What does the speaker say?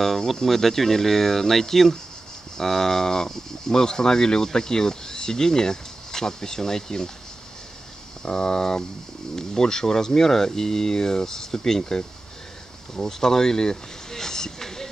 Вот мы дотюнили Найтин. Мы установили вот такие вот сиденья с надписью Найтин большего размера и со ступенькой. Установили.